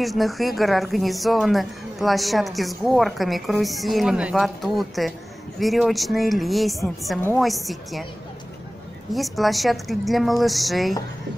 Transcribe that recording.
Игр организованы площадки с горками, каруселями, батуты, веревочные лестницы, мостики. Есть площадки для малышей.